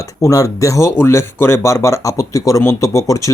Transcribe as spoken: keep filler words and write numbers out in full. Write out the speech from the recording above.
ওনার দেহ উল্লেখ করে বারবার আপত্তিকর মন্তব্য করছিলেন।